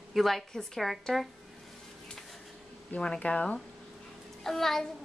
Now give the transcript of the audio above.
You like his character? You want to go?